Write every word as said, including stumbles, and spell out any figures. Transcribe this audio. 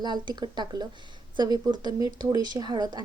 लाल तिखट टाकलं, चवीपुरतं मीठ, थोडीशी हळद.